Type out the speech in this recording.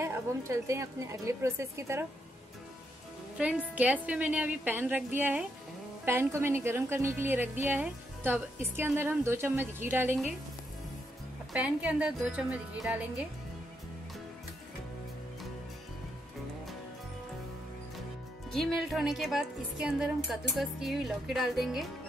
अब हम चलते हैं अपने अगले प्रोसेस की तरफ। फ्रेंड्स, गैस पे मैंने अभी पैन रख दिया है। पैन को मैंने गर्म करने के लिए रख दिया है। तो अब इसके अंदर हम 2 चम्मच घी डालेंगे। अब पैन के अंदर 2 चम्मच घी डालेंगे। घी मेल्ट होने के बाद इसके अंदर हम कद्दूकस की हुई लौकी डाल देंगे।